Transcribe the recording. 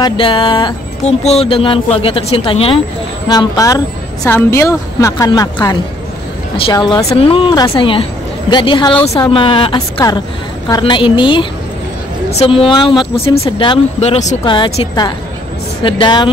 Pada kumpul dengan keluarga tercintanya, ngampar sambil makan-makan. Masya Allah, seneng rasanya. Gak dihalau sama askar, karena ini semua umat muslim sedang bersuka cita, sedang.